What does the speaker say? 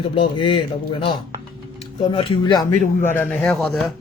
တဘျီဂ့ၤ ဒီပုၢ်ဝဲၢ်နီၤ. သိးမ့ၢ်ထံဝံၤလံ အမ့ၢ်တဝံၤဘၣ်ဒီး နဟဲဃီၤသၢ.